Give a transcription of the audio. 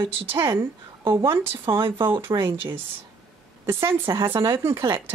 To 10 or 1 to 5 volt ranges. The sensor has an open collector.